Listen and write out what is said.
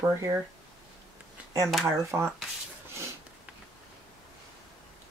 Here and the Hierophant.